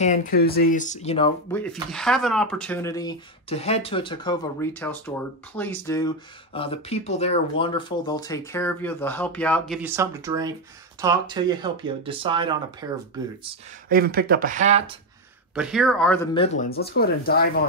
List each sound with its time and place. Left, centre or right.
0.0 s speech: left; by 13.0 s centre
13.5 s speech: right
15.5 s speech: centre
16.3 s speech: centre